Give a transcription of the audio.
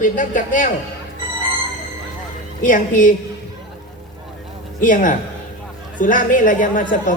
เป็นน้ำจากแนว อีหยังพี อีหยังล่ะ สุราเมรยามาสปะ